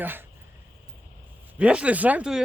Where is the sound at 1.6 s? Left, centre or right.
Centre.